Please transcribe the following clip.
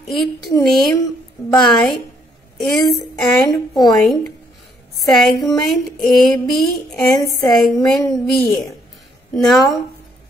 It name by is end point segment AB and segment BA. Now